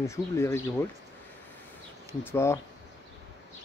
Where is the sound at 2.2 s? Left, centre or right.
Centre.